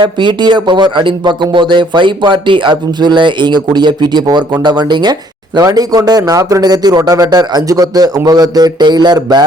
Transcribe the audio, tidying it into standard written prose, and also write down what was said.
PTO power அப்படின்னு பார்க்கும்போது 5 party ஆப்ஷன்ஸில் இயங்கக்கூடிய பிடிஓ பவர் கொண்ட வண்டிங்க. இந்த வண்டி கொண்டு 42 கத்தி ரோட்டாவேட்டர், 5 கொத்து 9 கொத்து டெய்லர்.